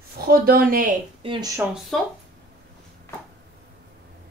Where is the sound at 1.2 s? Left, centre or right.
Centre.